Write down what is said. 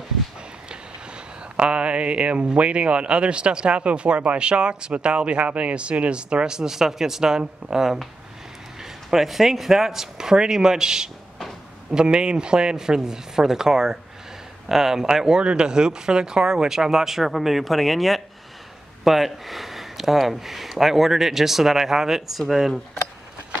I am waiting on other stuff to happen before I buy shocks, but that'll be happening as soon as the rest of the stuff gets done. But I think that's pretty much the main plan for the car. I ordered a hoop for the car, which I'm not sure if I'm going to be putting in yet, but I ordered it just so that I have it, so then